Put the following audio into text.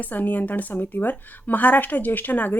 संनियंत्रण समितीवर महाराष्ट्र ज्येष्ठ नागरिक.